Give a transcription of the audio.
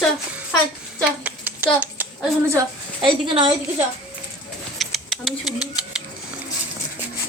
চ, হাই, চ চ, ওইখানে চ, এইদিকে না, এইদিকে চ। আমি শুনি।